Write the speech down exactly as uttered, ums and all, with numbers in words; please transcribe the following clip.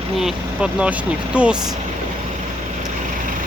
Podnośnik T U S.